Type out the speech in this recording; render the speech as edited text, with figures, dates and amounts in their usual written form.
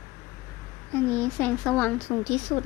อันนี้แสงสว่างสูงที่สุด